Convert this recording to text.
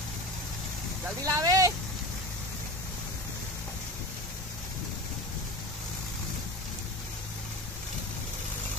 जल्दी लावे।